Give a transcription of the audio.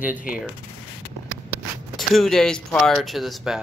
Here. 2 days prior to this battle.